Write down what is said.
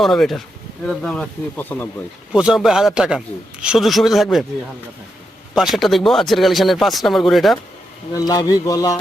কেমন হবে এটার? এটার দাম রাখছি 95। 95,000 টাকা। সুযোগ সুবিধা থাকবে? জি, হালকা থাকবে। পাশেরটা দেখবো, আজকের কালেকশনের 5 নম্বর গরু এটা। লাভি গলা।